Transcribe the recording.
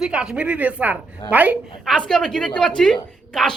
Kashmiri racer. ভাই, আজকে আমরা কি দেখতে পাচ্ছি?